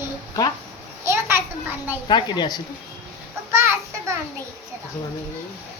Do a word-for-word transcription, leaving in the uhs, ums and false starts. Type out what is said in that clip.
का? हे बघ, असं बांधायचं. का केली अशी तू? पप्पा, असं बांधायचं. असं बांधायला?